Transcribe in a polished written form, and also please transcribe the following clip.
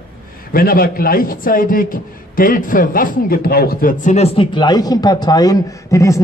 Wenn aber gleichzeitig Geld für Waffen gebraucht wird, sind es die gleichen Parteien, die diesen